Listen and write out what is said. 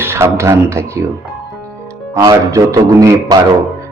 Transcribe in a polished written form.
সাবধান থাকিও, আর যতগুণে পারো।